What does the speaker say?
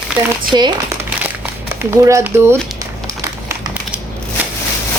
এটা হচ্ছে গুঁড়া দুধ।